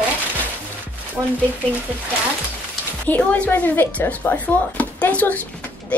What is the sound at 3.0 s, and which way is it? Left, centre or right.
Speech, centre.